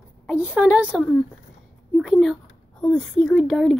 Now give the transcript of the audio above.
I just found out something. You can hold a secret dart.